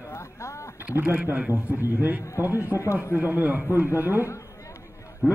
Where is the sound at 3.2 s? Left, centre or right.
Right.